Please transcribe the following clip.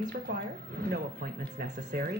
Required, no appointments necessary.